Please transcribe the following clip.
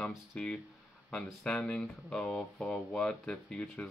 Comes to understanding of what the future.